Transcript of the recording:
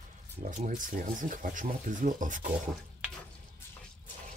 Lassen wir jetzt den ganzen Quatsch mal ein bisschen aufkochen.